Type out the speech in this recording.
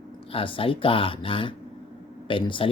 สาริกานะ เป็นสา